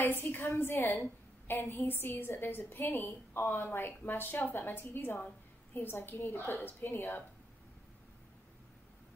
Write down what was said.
He comes in and he sees that there's a penny on like my shelf that my TV's on. He was like, you need to put this penny up.